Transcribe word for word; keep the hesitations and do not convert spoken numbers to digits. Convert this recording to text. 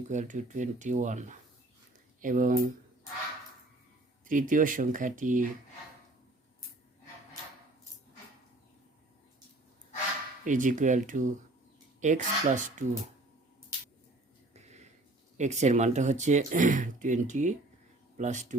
Equal to twenty one এবং তৃতীয় সংখ্যাটি is equal to x plus two. এক্সের মানটা হচ্ছে twenty plus two.